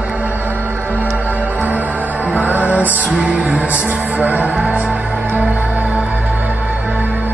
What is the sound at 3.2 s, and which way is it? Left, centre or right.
Music, centre.